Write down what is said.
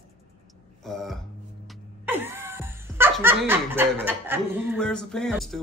What you mean, baby? Who wears the pants? Still.